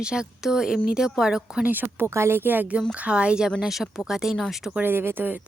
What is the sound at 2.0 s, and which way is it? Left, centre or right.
Speech, right.